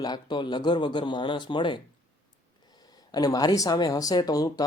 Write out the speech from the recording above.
લાગતો લગર વગર માણસ મળે અને મારી સામે હસે તો હું.